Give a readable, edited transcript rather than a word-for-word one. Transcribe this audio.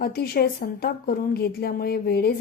अतिशय संताप करून घेतल्यामुळे वेडे.